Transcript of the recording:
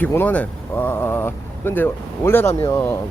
피곤하네. 근데 원래라면.